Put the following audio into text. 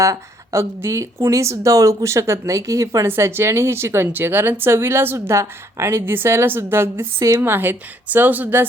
अगदी कुणीसुद्धा ओळखू शकत नाही की ही फणसाची आणि ही चिकनची आहे, कारण चवीलासुद्धा आणि दिसायलासुद्धा अगदी सेम आहेत, चवसुद्धा.